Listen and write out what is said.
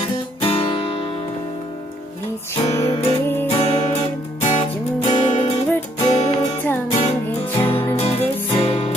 ในชีวิตจะมีหนึ่งฤดูทำให้ฉันนั้นรู้สึก